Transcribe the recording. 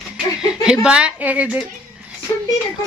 हिबा। सुंडी देखो।